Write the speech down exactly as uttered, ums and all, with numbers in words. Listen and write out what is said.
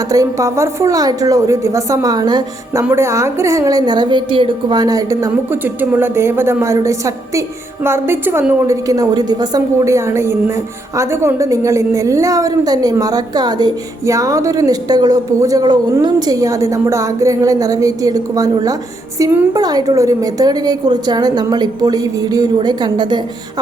അത്രയും പവർഫുൾ ആയിട്ടുള്ള ഒരു ദിവസമാണ്. നമ്മുടെ ആഗ്രഹങ്ങളെ നിറവേറ്റിയെടുക്കുവാനായിട്ട് നമുക്ക് ചുറ്റുമുള്ള ദേവതമാരുടെ ശക്തി വർദ്ധിച്ചു വന്നുകൊണ്ടിരിക്കുന്ന ഒരു ദിവസം കൂടിയാണ് ഇന്ന്. അതുകൊണ്ട് നിങ്ങൾ ഇന്ന് എല്ലാവരും തന്നെ മറക്കാതെ യാതൊരു നിഷ്ഠകളോ പൂജകളോ ഒന്നും ചെയ്യാതെ നമ്മുടെ ആഗ്രഹങ്ങളെ നിറവേറ്റിയെടുക്കുവാനുള്ള സിമ്പിളായിട്ടുള്ള ഒരു മെത്തേഡിനെ കുറിച്ചാണ് നമ്മളിപ്പോൾ ഈ വീഡിയോയിലൂടെ കണ്ടത്.